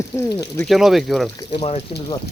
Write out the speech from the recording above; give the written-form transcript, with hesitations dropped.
Dükkanı o bekliyor artık. Emanetçimiz var.